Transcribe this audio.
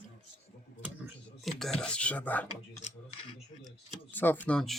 I teraz trzeba cofnąć.